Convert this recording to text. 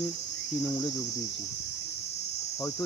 তৃণমূলে যোগ দিয়েছি। হয়তো।